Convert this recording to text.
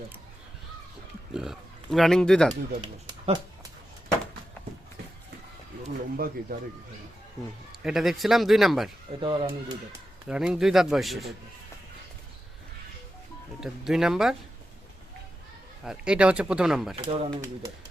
Running দুই দাঁত। দুই দাঁত বয়স। গরু লম্বা কি ডাইরেক্ট। এটা দেখছিলাম দুই নাম্বার। এটাও রানিং দুই দাঁত। রানিং দুই দাঁত বয়সের। এটা দুই নাম্বার, আর এটা হচ্ছে প্রথম নাম্বার। এটাও রানিং দুই দাঁত।